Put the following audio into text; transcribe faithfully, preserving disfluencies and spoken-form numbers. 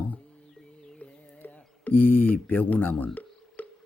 이 백운암은.